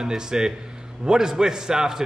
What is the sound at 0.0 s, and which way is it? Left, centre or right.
A man's voice, centre.